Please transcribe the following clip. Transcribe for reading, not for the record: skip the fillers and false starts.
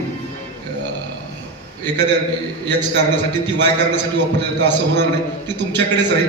एखाद्या एक्स कारणासाठी ती वाय कारणासाठी वापरली तर असं होणार नाही, ती तुमच्याकडेच राहील.